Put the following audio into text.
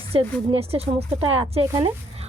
দুধ নিয়ে এসছে, সমস্তটা আছে এখানে।